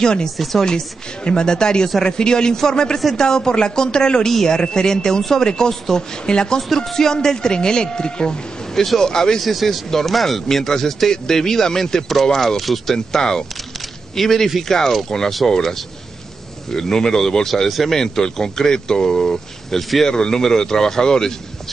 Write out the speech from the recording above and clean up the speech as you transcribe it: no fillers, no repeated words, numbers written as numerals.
Millones de soles. El mandatario se refirió al informe presentado por la Contraloría referente a un sobrecosto en la construcción del tren eléctrico. Eso a veces es normal, mientras esté debidamente probado, sustentado y verificado con las obras, el número de bolsas de cemento, el concreto, el fierro, el número de trabajadores.